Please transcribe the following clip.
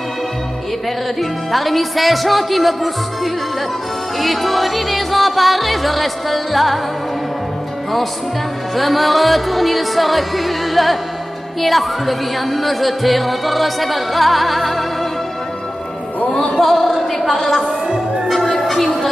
Et perdu parmi ces gens qui me bousculent, étourdi, désemparé, je reste là. Quand soudain je me retourne, il se recule, et la foule vient me jeter entre ses bras. Emporté par la foule qui me